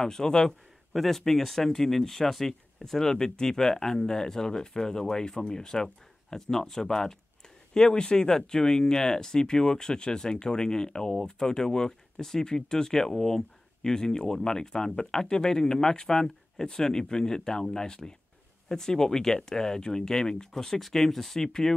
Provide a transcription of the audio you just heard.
Although with this being a 17-inch chassis, it's a little bit deeper and it's a little bit further away from you, so that's not so bad. Here we see that during CPU work, such as encoding or photo work, the CPU does get warm using the automatic fan, but activating the MaxxFan, it certainly brings it down nicely. Let's see what we get during gaming. Across 6 games, the CPU